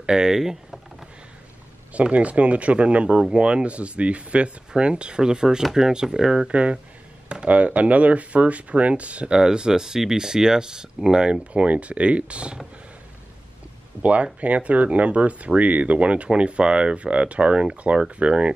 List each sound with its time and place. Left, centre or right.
0.0 s speech: centre
2.0 s speech: right; by 6.5 s centre
6.5 s speech: right
9.3 s speech: centre
14.4 s speech: right